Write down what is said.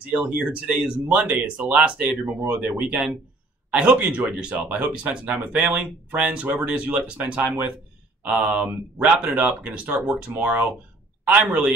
Dale here. Today is Monday. It's the last day of your Memorial Day weekend. I hope you enjoyed yourself. I hope you spent some time with family, friends, whoever it is you like to spend time with. Wrapping it up. We're going to start work tomorrow. I'm really